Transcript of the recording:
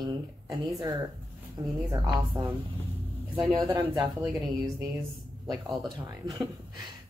And these are, I mean, these are awesome because I know that I'm definitely going to use these like all the time.